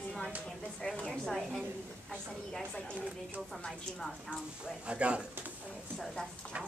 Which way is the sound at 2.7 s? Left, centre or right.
Left.